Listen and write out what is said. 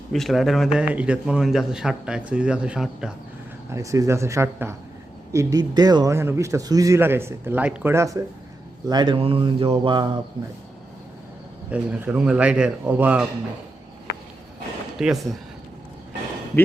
20টা লাইটের মধ্যে এটাত মনে হয় যে আছে 60টা, এক সুইচে আছে 60টা, আর এক সুইচে আছে 60টা। এই দিক দিয়েও এখানে 20টা সুইচই লাগাইছে। তো লাইট করে আছে, লাইটের মনে হয় যে অভাব নাই। এই জন্য রুমে লাইটের অভাব নাই, ঠিক আছে।